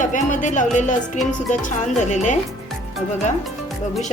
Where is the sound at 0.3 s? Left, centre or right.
Left.